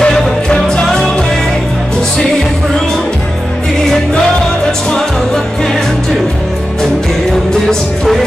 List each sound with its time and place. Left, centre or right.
0.0 s music: centre